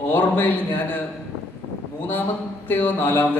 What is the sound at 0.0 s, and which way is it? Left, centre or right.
A man's voice, left.